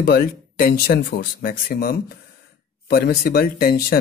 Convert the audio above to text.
Tension force, maximum permissible tension.